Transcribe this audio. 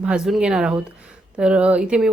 भाजून घेणार आहोत. तर इथे मी